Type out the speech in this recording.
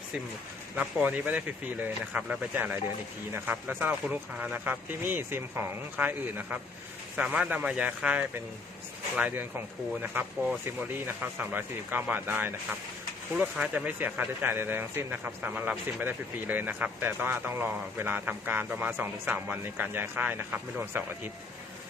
ซิมรับโปรนี้ไปได้ฟรีๆเลยนะครับ แล้วไปจ่ายรายเดือนอีกทีนะครับ และสำหรับคุณลูกค้านะครับที่มีซิมของค่ายอื่นนะครับ สามารถนำมาย้ายค่ายเป็น รายเดือนของทรูนะครับโปรซิมโอลี่นะครับ349 บาทได้นะครับคุณลูกค้าจะไม่เสียค่าใช้จ่ายใดๆทั้งสิ้นนะครับ สามารถรับซิมไปได้ฟรีๆเลยนะครับ แต่ต้องรอเวลาทำการประมาณ 2-3 วันในการย้ายค่ายนะครับ ไม่รวมเสาร์อาทิตย์